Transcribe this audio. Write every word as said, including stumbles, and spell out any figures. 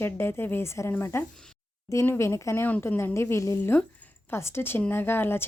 Shed అయితే వేశారనమాట. దీని వెనుకనే ఉంటుందండి వీళ్ళిల్లు. ఫస్ట్ చిన్నగా అలా.